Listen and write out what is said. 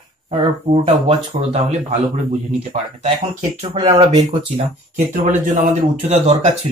আর পুরোটা ওয়াচ করো, তাহলে ভালো করে বুঝে নিতে পারবে। তা এখন ক্ষেত্রফলের আমরা বের করছিলাম, ক্ষেত্রফলের জন্য আমাদের উচ্চতা দরকার ছিল।